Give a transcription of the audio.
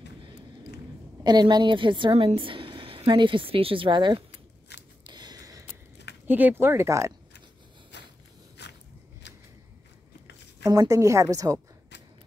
And in many of his sermons, many of his speeches rather, he gave glory to God. And one thing he had was hope.